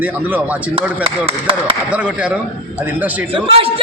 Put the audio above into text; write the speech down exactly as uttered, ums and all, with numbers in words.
అందులో మా చిన్నోడు, పెద్దోడు ఇద్దరు అద్దరు కొట్టారు. అది ఇండస్ట్రీ.